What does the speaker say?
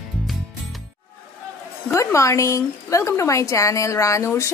Good morning, welcome to my channel রানুর।